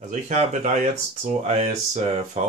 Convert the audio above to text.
Also ich habe da jetzt so als